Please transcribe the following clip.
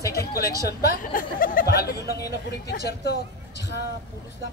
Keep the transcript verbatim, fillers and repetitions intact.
Second collection pa. Balo yun ang ina buring teacher to. Tsaka pulos lang.